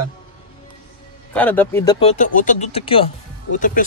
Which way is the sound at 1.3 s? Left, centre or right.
Centre.